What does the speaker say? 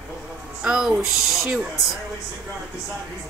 Oh, shoot.